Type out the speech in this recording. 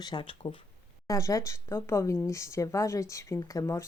Siaczków. Jedna rzecz to powinniście ważyć świnkę morską.